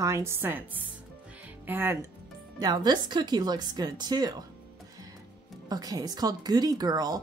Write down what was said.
And now this cookie looks good too. Okay, it's called Goody Girl.